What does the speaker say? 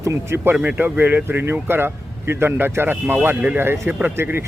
तुमची परमिट वेळेत रिन्यू करा, की दंडाच्या रकमा वाढलेल्या आहेत. हे प्रत्येक रिक्षा.